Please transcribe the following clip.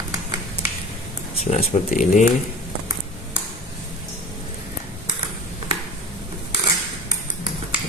Nah, seperti ini.